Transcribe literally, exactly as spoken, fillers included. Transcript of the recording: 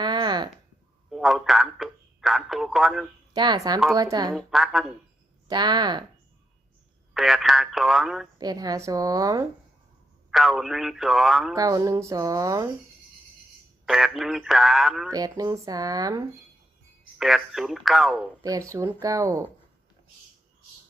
เอาสามตัวสามตัวก่อน จ้าสามตัวจ้า จ้า แปดห้าสอง แปดห้าสอง เก้าหนึ่งสอง เก้าหนึ่งสอง แปดหนึ่งสาม แปดหนึ่งสาม แปดศูนย์เก้า แปดศูนย์เก้า